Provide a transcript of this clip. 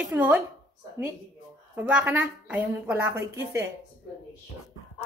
Small? Ni, baba ka na. Ayaw mo pala ako i-kiss eh.